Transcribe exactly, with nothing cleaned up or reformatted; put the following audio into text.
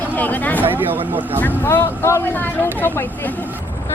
ไซส์เดียวกันหมดครับ ก็ก็ลูกเข้าไปสิ